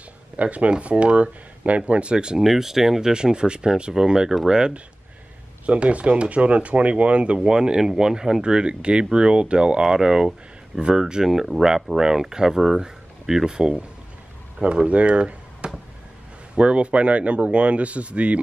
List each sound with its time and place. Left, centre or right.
0.4 s speech: right
2.4 s speech: centre
3.1 s speech: right
5.7 s speech: right
7.3 s speech: right